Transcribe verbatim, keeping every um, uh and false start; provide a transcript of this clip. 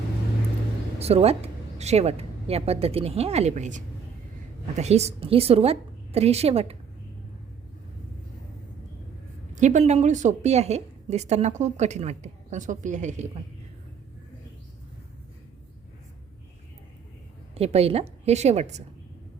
सुरुवात शेवट या पद्धतीने हे आले पाहिजे. आता ही ही सुरुवात तर ही शेवट. ही पण रांगोळी सोपी आहे, दिसताना खूप कठीण वाटते पण सोपी आहे ही पण. हे पहिलं, हे शेवटचं.